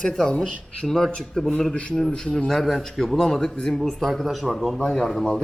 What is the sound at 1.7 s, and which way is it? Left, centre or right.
Speech, left.